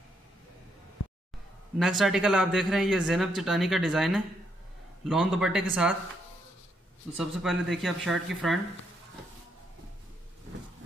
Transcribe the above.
Next article आप देख रहे हैं, ये ज़ैनब चटानी का डिज़ाइन है लॉन दुपट्टे के साथ। तो सबसे पहले देखिए आप शर्ट की फ्रंट।